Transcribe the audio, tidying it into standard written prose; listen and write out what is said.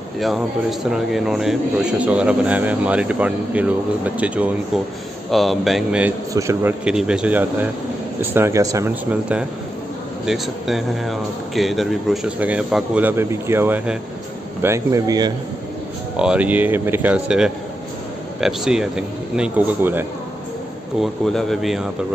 यहाँ पर इस तरह के इन्होंने ब्रोशर्स वगैरह बनाए हुए हैं। हमारे डिपार्टमेंट के लोग, बच्चे जो उनको बैंक में सोशल वर्क के लिए भेजा जाता है, इस तरह के असाइनमेंट्स मिलते हैं। देख सकते हैं आपके इधर भी ब्रोशर्स लगे हैं, पाकोला पे भी किया हुआ है, बैंक में भी है। और ये मेरे ख्याल से पेप्सी I think, नहीं कोका कोला है, कोका कोला पे भी यहाँ पर।